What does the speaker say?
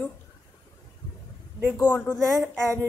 They go onto there and